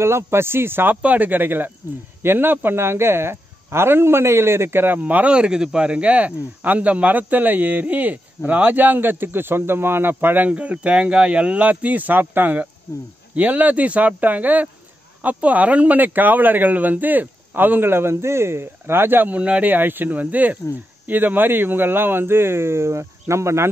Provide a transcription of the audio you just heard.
எல்லாம் பசி, சாப்பாடு கிடைக்கல. என்ன பண்ணாங்க, அரண்மனையில் இருக்கிற மரம் இருக்குது பாருங்க, அந்த மரத்துல ஏறி ராஜாங்கத்துக்கு சொந்தமான பழங்கள், தேங்காய் எல்லாத்தையும் சாப்பிட்டாங்க. எல்லாத்தையும் சாப்பிட்டாங்க. அப்போ அரண்மனை காவலர்கள் வந்து அவங்கள வந்து ராஜா முன்னாடி அழைச்சின்னு வந்து இதை மாதிரி இவங்கெல்லாம் வந்து நம்ம.